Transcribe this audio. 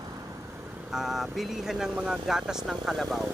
Bilihan ng mga gatas ng kalabaw.